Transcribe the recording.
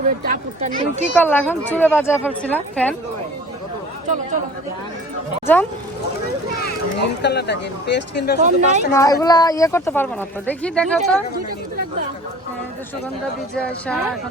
তুমি কি করলা এখন? চুলে বাজায় ফেলছিলাম ফ্যান। চলো চলো যান। নীল কালারটা পেস্ট কিনবে। না, এগুলা ইয়ে করতে পারবো না তো। দেখি, দেখো তো। এই যে সুগন্ধা বিজয় এখন।